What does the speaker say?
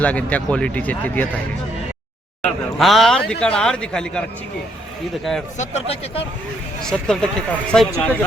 लागेल त्या क्वालिटीचे ते देत आहे. हा, अर्धी काढा, अर्धी खाली करा. ठीक आहे, इथं काय? 70% काढ. 70% काढ साहेब, ठीक आहे.